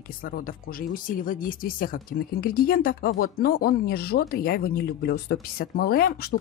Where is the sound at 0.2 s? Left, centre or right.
Left.